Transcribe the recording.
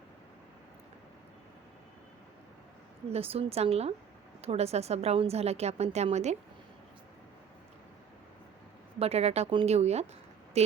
लसूण चांगला थोडासा असा ब्राऊन झाला की आपण त्यामध्ये बटाटा टाकून घेऊयात. तेल.